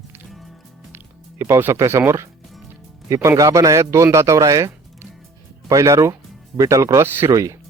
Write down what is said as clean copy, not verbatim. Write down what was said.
ही पाहू शकताय समोर. ही पण गाभण आहे, दोन दातावर आहे. पहिला रू, बिटल क्रॉस सिरोही.